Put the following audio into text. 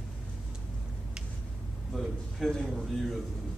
The pending review of the